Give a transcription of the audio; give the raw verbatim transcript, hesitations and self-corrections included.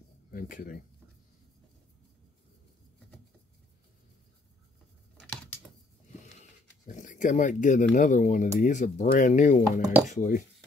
I'm kidding. I think I might get another one of these, a brand new one actually.